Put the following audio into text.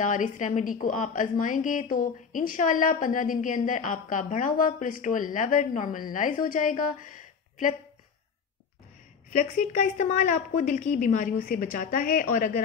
और इस रेमेडी को आप आजमाएंगे तो इंशाअल्लाह 15 दिन के अंदर आपका बढ़ा हुआ cholesterol level normalise हो जाएगा। फ्लैक्सीड का इस्तेमाल आपको दिल की बीमारियों से बचाता है और अगर